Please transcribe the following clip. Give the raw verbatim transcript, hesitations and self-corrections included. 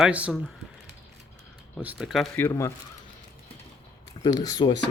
Dyson. Ось така фірма пилисосів.